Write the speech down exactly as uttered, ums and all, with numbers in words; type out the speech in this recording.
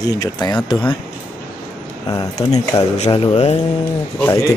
Gì rồi tại tôi hả? À, tối nay cờ ra luôn tới.